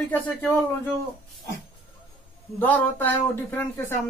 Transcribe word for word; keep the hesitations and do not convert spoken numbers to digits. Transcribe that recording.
तरीके से केवल जो दर होता है वो डिफरेंट के सामने।